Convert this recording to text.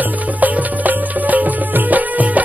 (no speech)